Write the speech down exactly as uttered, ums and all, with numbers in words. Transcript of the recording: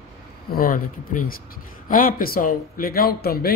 Olha que príncipe. Ah, pessoal, legal também.